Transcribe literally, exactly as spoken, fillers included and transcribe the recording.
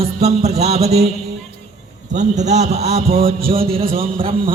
త్వం ప్రజాపతి త్వం తదాప ఆపో జ్యోతిరసోం బ్రహ్మ.